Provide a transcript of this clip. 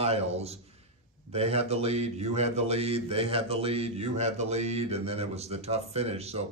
Miles. They had the lead, you had the lead, they had the lead, you had the lead, and then it was the tough finish. So.